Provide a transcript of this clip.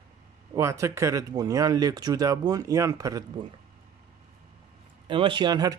واتە کەرت بوون یان لێک جودا بوون یان پەرت بوون. ئەمەشیان هەر.